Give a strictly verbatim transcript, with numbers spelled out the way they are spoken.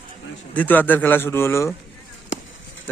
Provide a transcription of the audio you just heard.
দ্বিতীয় অর্ধের খেলা শুরু হলো।